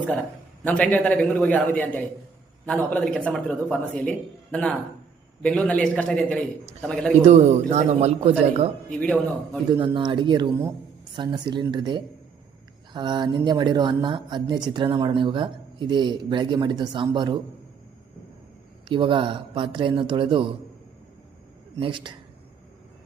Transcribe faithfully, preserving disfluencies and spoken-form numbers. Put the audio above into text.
ನಮಸ್ಕಾರ. ನಮ್ಮ ಫ್ರೆಂಡ್ ಹೇಳ್ತಾರೆ ಬೆಂಗಳೂರಿಗೆ ಹೋಗಿ ಆರಾಮಿದೆಯಾ ಅಂತೇಳಿ. ನಾನು ಅಪೋಲೋದಲ್ಲಿ ಕೆಲಸ ಮಾಡ್ತಿರೋದು ಫಾರ್ಮಸಿಯಲ್ಲಿ. ನನ್ನ ಬೆಂಗಳೂರಿನಲ್ಲಿ ಎಷ್ಟು ಕಷ್ಟ ಇದೆ ಅಂತೇಳಿ ತಮಗೆಲ್ಲರಿಗೂ ತಿಳಿಸ್ತಾ ಇದು ನಾನು ಇದ್ದೀನಿ. ಒಂದ್ಸಾರಿ ಮಲ್ಕೋ ಜಾಗ. ಈ ವಿಡಿಯೋವನ್ನು ನೋಡಿ. ಇದು ನನ್ನ ಅಡಿಗೆ ರೂಮು. ಸಣ್ಣ ಸಿಲಿಂಡರ್ ಇದೆ. ಆ, ನಿನ್ನೆ ಮಾಡಿರೋ ಅನ್ನ, ಅದನ್ನೇ ಚಿತ್ರಾನ್ನ ಮಾಡೋಣ ಇವಾಗ. ಇದೇ ಬೆಳಗ್ಗೆ ಮಾಡಿದ ಸಾಂಬಾರು. ಇವಾಗ ಪಾತ್ರೆಯನ್ನು ತೊಳೆದು ನೆಕ್ಸ್ಟ್.